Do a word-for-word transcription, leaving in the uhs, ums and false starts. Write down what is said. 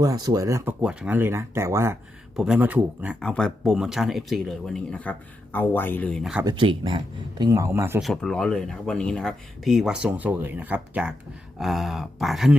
ว่าสวยระดับประกวดทั้งนั้นเลยนะ แต่ว่าผมได้มาถูกนะ เอาไปโปรโมชั่น FC เลยวันนี้นะครับ เอาไวเลยนะครับ FC นะฮะเพิ่งเหมามาสดๆร้อนๆเลยนะครับ วันนี้นะครับที่วัดทรงเสวยนะครับ จาก ป่าท่าน